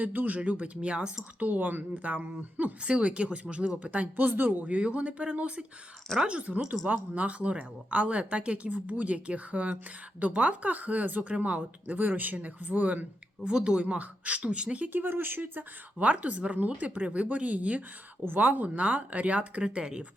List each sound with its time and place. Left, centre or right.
0.0 s speech: right; by 1.2 s centre
1.4 s speech: right
4.3 s speech: right
4.6 s speech: right
13.4 s speech: centre
13.8 s speech: right
14.9 s speech: right
16.0 s speech: right